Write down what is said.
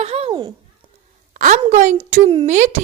हूँ। I am going to meet.